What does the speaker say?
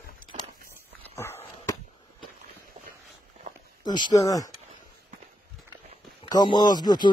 3 dənə KAMAZ götürdü.